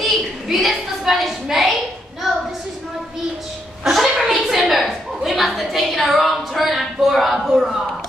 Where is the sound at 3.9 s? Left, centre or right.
Centre.